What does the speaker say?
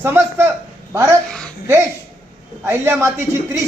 समस्त भारत देश अहिल्या मातेची.